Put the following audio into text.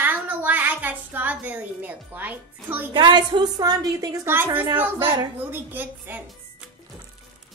I don't know why I got strawberry milk, right? Guys, whose slime do you think is going to turn out better? Like really good sense.